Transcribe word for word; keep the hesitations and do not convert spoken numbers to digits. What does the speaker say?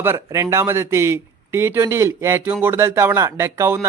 Babur രണ്ടാമതെത്തി. T ട്വന്റിയിൽ ഏറ്റവും കൂടുതൽ തവണ ഡക്കാവുന്ന.